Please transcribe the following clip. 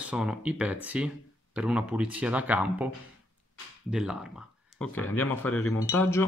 Sono i pezzi per una pulizia da campo dell'arma. Ok, andiamo a fare il rimontaggio.